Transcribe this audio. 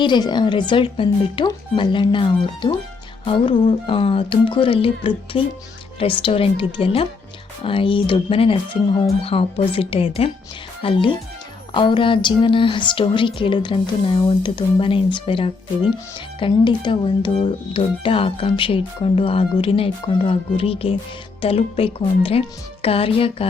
ಈ ರೆಸಾರ್ಟ್ ಬಂದುಬಿಟ್ಟು ಮಲ್ಲಣ್ಣ ಅವ್ರದ್ದು. ಅವರು ತುಮಕೂರಲ್ಲಿ ಪೃಥ್ವಿ ರೆಸ್ಟೋರೆಂಟ್ ಇದೆಯಲ್ಲ, ಈ ದೊಡ್ಡಮನೆ ನರ್ಸಿಂಗ್ ಹೋಮ್ ಆಪೋಸಿಟೇ ಇದೆ ಅಲ್ಲಿ. ಅವರ ಜೀವನ ಸ್ಟೋರಿ ಕೇಳಿದ್ರಂತೂ ನಾವಂತೂ ತುಂಬಾ ಇನ್ಸ್ಪೈರ್ ಆಗ್ತೀವಿ. ಖಂಡಿತ ಒಂದು ದೊಡ್ಡ ಆಕಾಂಕ್ಷೆ ಇಟ್ಕೊಂಡು, ಆ ಗುರಿನ ಇಟ್ಕೊಂಡು ಆ ಗುರಿಗೆ ತಲುಪಬೇಕು ಅಂದರೆ ಕಾರ್ಯ.